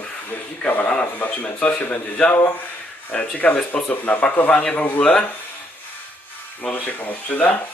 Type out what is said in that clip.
Goździka, banana, zobaczymy, co się będzie działo. Ciekawy sposób na pakowanie w ogóle. Może się komuś przyda.